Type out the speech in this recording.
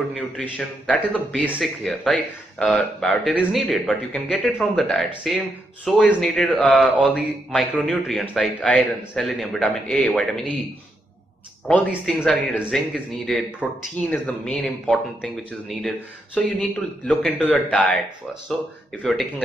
Nutrition, that is the basic here, right? Biotin is needed, but you can get it from the diet. Same, so is needed all the micronutrients like iron, selenium, vitamin A, vitamin E. All these things are needed. Zinc is needed. Protein is the main important thing which is needed. So you need to look into your diet first. So if you're taking a